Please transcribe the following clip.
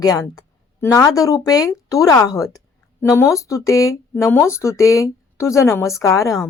नादरूपे तू राहत. नमोस्तुते नमोस्तुते तुझ नमस्कार.